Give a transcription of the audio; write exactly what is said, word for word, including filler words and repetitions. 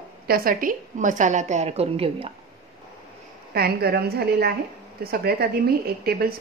त्यासाठी मसाला तयार करून घेऊया. पॅन गरम झालेला आहे. तर सगळ्यात आधी मी एक टेबल